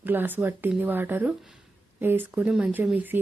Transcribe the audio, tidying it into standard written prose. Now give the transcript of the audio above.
Glass పట్టింది water. వేసుకొని మంచిగా మిక్సీ.